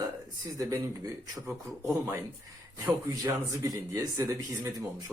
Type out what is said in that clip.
Siz de benim gibi çöp okur olmayın. Ne okuyacağınızı bilin diye size de bir hizmetim olmuş.